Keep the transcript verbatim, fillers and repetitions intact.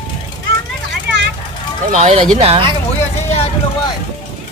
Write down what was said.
Lấy mồi là dính à. Hai cái mũi vô chú Lưu ơi.